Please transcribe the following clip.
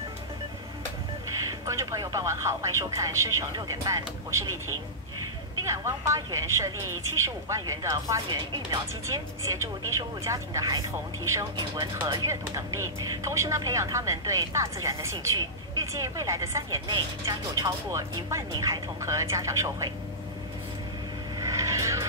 观众朋友，傍晚好，欢迎收看狮城6点半，我是丽婷。滨海湾花园设立75万元的花园育苗基金，协助低收入家庭的孩童提升语文和阅读能力，同时呢，培养他们对大自然的兴趣。预计未来的3年内，将有超过1万名孩童和家长受惠。